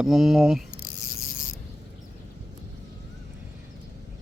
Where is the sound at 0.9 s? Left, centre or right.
Left.